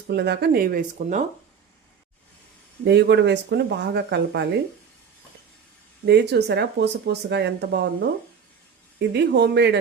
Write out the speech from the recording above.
స్పూన్ల దాకా నెయ్యి వేసుకుందాం. నెయ్యి కూడా వేసుకుని బాగా కలపాలి. నెయ్యి చూసారా పూస పూసగా ఎంత బాగుందో. ఇది హోమ్ మేడ్.